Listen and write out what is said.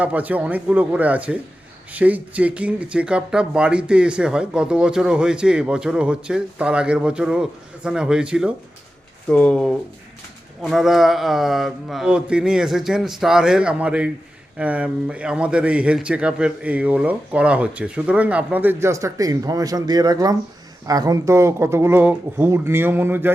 আছে, অনেকগুলো করে আছে। সেই চেক আপটা বাড়িতে এসে হয়। গত বছরও হয়েছে, এবছরও হচ্ছে, তার আগের বছরও এখানে হয়েছিল। তো ওনারা তো তিনি এসেছেন স্টার হেলথ, আমাদের এই হেলথ চেক আপের এইগুলো করা হচ্ছে। সুতরাং আপনাদের জাস্ট একটা ইনফরমেশন দিয়ে রাখলাম। এখন তো কতগুলো হুড নিয়ম অনুযায়ী।